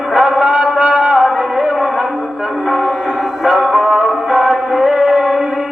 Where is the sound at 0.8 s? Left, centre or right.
Right.